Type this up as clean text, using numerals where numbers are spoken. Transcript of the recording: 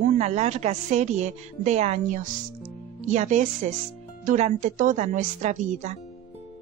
Una larga serie de años y a veces durante toda nuestra vida.